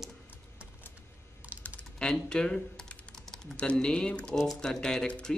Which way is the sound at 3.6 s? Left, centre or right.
Centre.